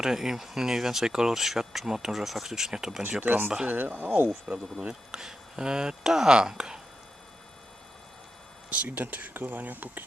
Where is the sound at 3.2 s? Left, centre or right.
Right.